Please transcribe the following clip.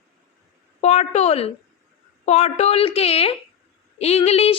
পটল। পটলকে ইংলিশ।